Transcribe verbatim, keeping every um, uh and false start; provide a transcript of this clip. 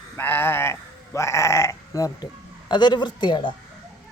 എന്ന് പറഞ്ഞിട്ട് അതൊരു വൃത്തികേടാ.